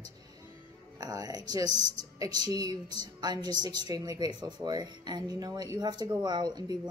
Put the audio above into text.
just achieved, I'm just extremely grateful for. And you know what? You have to go out and be willing.